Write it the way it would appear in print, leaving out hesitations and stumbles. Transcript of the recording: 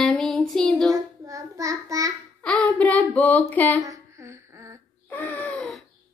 Mentindo. Abra a boca.